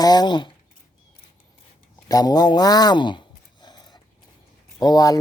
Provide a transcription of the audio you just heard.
ง ดำเงางาม เพราะว่า